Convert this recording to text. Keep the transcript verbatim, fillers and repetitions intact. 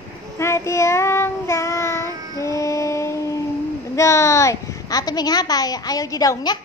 Hai tiếng gia đình. Đúng rồi. À, tụi mình hát bài Ai yêu Nhi Đồng nhé.